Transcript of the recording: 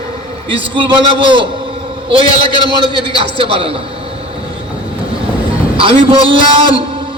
School বানাবো, ওই এলাকার মানুষ এদিকে আসতে পারে না। আমি বললাম,